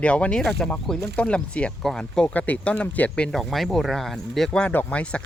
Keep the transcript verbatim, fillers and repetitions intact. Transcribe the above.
เดี๋ยววันนี้เราจะมาคุยเรื่องต้นลำเจียกก่อน ปกติต้นลำเจียกเป็นดอกไม้โบราณ เรียกว่าดอกไม้ศักดิ์